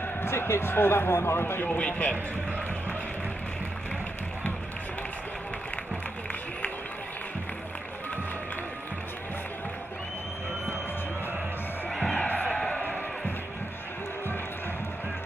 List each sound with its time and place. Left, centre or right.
0.2 s a man's voice: left
1.8 s a man's voice: left
12.0 s music: centre